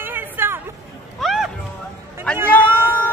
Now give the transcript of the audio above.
Handsome. 안녕.